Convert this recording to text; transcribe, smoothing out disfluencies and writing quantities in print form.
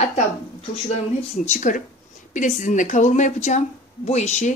Hatta turşularımın hepsini çıkarıp bir de sizinle kavurma yapacağım. Bu işi.